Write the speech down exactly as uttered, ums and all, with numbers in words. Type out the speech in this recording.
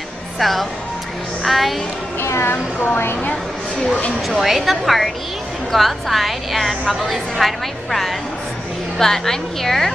So I am going to enjoy the party and go outside and probably say hi to my friends. But I'm here.